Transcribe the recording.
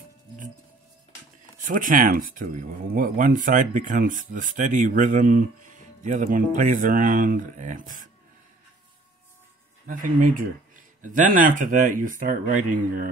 Switch hands too. One side becomes the steady rhythm, the other one plays around. Nothing major. And then after that, you start writing your